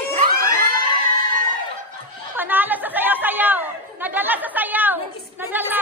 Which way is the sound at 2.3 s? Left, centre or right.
Centre.